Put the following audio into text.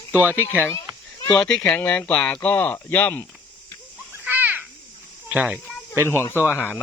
ตัวที่แข็งแรงกว่าก็ย่อม ใช่ เป็นห่วงโซ่อาหาร